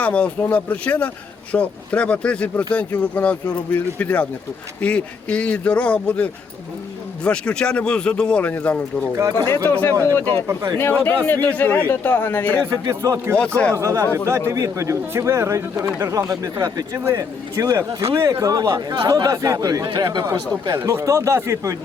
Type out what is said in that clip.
Основна причина, що треба 30% виконавцю робити підряднику. І дорога буде, вашківчани будуть задоволені даною дорогою. Коли то вже буде? Не один не доживе до того, навірно. 30% від кого залежить? Дайте відповідь. Чи ви державна адміністрація, чи ви як голова? Хто дасть відповідь? Треба поступили. Ну хто дасть відповідь?